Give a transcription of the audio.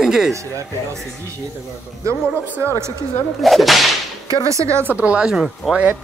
Você vai pegar você de jeito agora. Demorou pra você, a hora que você quiser, meu princesa. Quero ver você ganhar essa trollagem, meu. Ó, é.